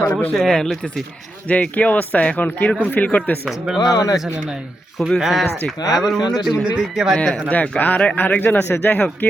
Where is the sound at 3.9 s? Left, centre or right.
Left.